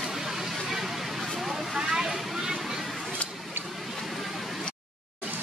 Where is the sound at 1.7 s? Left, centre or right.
Centre.